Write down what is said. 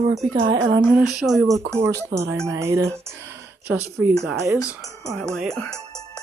Ripy Guy, and I'm gonna show you a course that I made just for you guys. Alright, wait.